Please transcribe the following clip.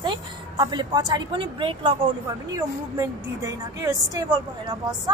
चाहिँ तपाईले पछाडि पनि ब्रेक लगाउनु भयो भने यो मुभमेन्ट दिँदैन कि, यो स्टेबल भएर बस्छ।